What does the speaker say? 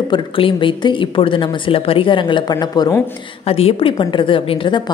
பொருட்களையும் வைத்து இப்பொழுது நம்ம சில பரிகாரங்களை பண்ண போகிறோம். அது எப்படி பண்ணுறது அப்படின்றத.